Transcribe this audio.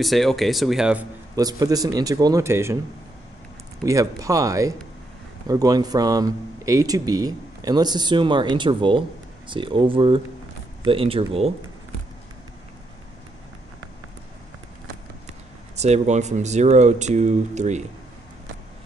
Say, okay, so we have, let's put this in integral notation. We have pi, we're going from a to b, and let's assume our interval, say over the interval, say we're going from 0 to 3.